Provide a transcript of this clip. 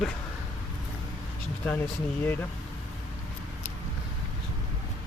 Şimdi bir tanesini yiyelim.